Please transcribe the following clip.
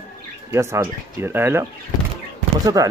يصعد إلى الأعلى، وتضع.